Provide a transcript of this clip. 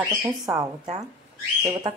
Com sal, tá? Eu vou estar